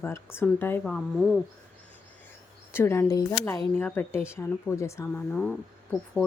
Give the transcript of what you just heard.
Works ఉంటాయి వామ్మో. చూడండి, ఇక లైన్గా పెట్టేశాను పూజ సామాను.